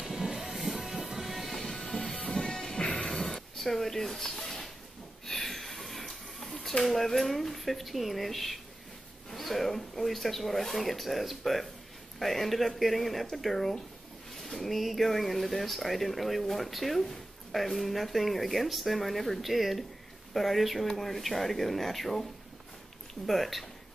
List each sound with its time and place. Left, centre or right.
0.0 s music: centre
1.6 s music: centre
2.2 s smash: centre
3.0 s a sound: centre
6.8 s speech: centre
23.2 s speech: centre